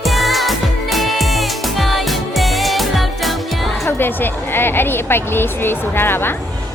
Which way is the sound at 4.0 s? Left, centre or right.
Left.